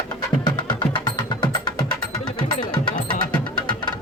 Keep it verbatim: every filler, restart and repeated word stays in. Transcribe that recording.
(no speech)